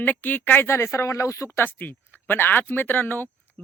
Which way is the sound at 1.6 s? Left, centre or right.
Left.